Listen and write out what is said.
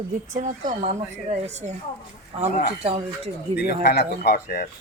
দিচ্ছে না তো মানুষেরা এসে পাউরুটি টাউরুটি দিবে। খায় না তো, খাওয়া শেষ।